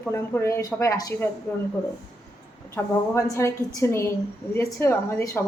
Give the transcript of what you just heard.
প্রণাম করে সবাই আশীর্বাদ গ্রহণ করো। সব ভগবান ছাড়া কিচ্ছু নেই, বুঝেছো? আমাদের সব।